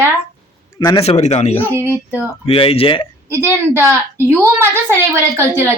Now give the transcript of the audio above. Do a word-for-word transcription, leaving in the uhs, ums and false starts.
ನನ್ನ ಹೆಸರು ಬರೀತಾವನೀಗ. ತಿಳಿತು. V I J. ಇದೇಂತ you ಮಾತ್ರ ಸರಿಯಾಗಿ ಬರೋದ್ ಕಲ್ತಿಲ್ಲ.